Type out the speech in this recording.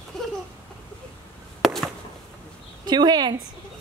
Two hands.